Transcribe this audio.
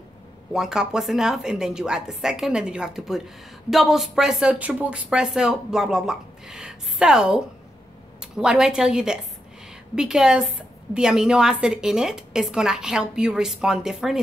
One cup was enough, and then you add the second, and then you have to put double espresso, triple espresso, blah, blah, blah. So why do I tell you this? Because the amino acid in it is gonna help you respond different.